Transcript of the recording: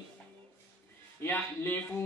يحلفون.